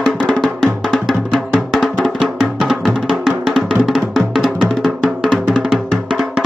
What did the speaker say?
(no speech)